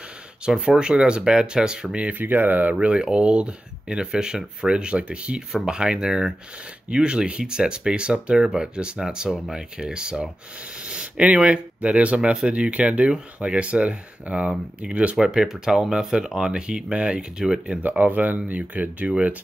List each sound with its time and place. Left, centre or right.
0.5 s speech: centre
2.0 s speech: right
2.7 s speech: right
15.1 s speech: centre
17.8 s speech: right